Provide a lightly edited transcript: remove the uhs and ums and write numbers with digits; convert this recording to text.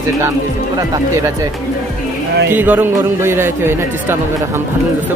चाहिँ घामले चाहिँ पुरा तातिएर चाहिँ के गरौँ गरौँ गइरहेको थियो होइन। टिस्टामा गएर हाम फाल्नु जस्तो।